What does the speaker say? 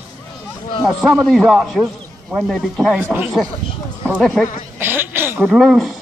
Now, some of these archers, when they became prolific, could loose